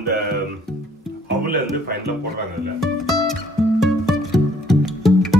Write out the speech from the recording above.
அந்த அவலை வந்து ஃபைனலாக போடுறாங்க அதில்.